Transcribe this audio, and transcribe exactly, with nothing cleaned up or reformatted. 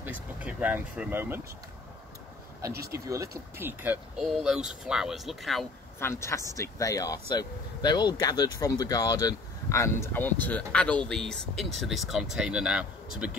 This bucket round for a moment and just give you a little peek at all those flowers. Look how fantastic they are. So they're all gathered from the garden, and I want to add all these into this container now to begin.